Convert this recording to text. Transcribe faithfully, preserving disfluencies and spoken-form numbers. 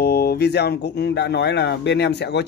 Video em cũng đã nói là bên em sẽ có.